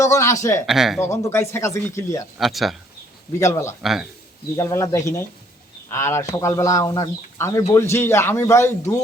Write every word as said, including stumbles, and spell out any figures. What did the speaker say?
যখন আসে হ্যাঁ। তখন তো গাই ছেঁকাছেকি ক্লিয়ার। আচ্ছা। বিকালবেলা। হ্যাঁ। বিকালবেলা দেখি নাই, আর সকালবেলা ওনার আমি বলছি যে আমি ভাই দু।